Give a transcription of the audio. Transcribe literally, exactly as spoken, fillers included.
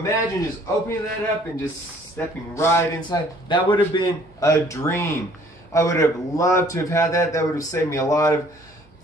Imagine just opening that up and just stepping right inside. That would have been a dream. I would have loved to have had that. That would have saved me a lot of